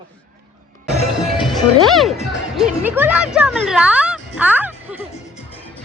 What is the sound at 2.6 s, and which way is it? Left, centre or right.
Speech, centre.